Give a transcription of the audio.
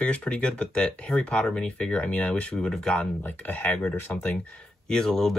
Figure's pretty good, but that Harry Potter minifigure, I mean, I wish we would have gotten like a Hagrid or something. He is a little bit